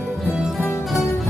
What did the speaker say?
(no speech)